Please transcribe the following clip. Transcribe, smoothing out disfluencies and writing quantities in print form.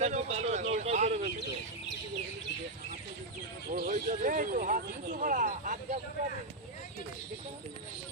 নৌকায় করে ফেলতো। ওর হয়ে গেছে।